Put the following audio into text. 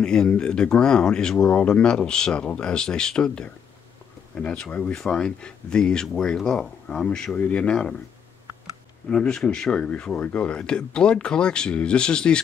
In the ground is where all the metals settled as they stood there. And that's why we find these way low. Now I'm going to show you the anatomy. And I'm just going to show you before we go there. The blood collects these. This is these